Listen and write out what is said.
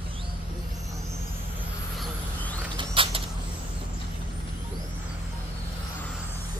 (no speech)